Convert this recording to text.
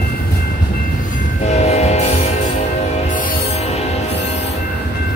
(no speech)